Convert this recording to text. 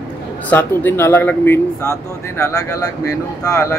सातों दिन अलग अलग मेनू। सातों दिन अलग अलग मेनू था, अलग।